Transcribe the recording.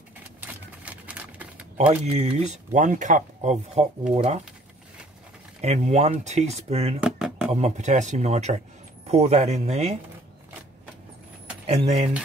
I use 1 cup of hot water and 1 teaspoon of my potassium nitrate. Pour that in there, and then